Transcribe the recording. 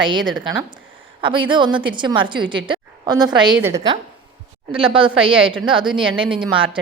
ചെയ്തെടുക്കണം. അപ്പോൾ ഇത് ഒന്ന് തിരിച്ച് മറിച്ച് വിട്ടിട്ട് ഒന്ന് ഫ്രൈ ചെയ്തെടുക്കാം. ഉണ്ടല്ലോ, അപ്പോൾ അത് ഫ്രൈ ആയിട്ടുണ്ട്. അത് ഇനി എണ്ണയിൽ നിന്ന് മാറ്റട്ടെ.